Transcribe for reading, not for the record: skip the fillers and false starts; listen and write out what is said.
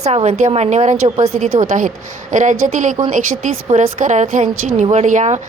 सावंत या मान्यवरांच्या उपस्थितीत होत आहेत. राज्यातील एकूण 130 पुरस्कारार्थ्यांची निवड या.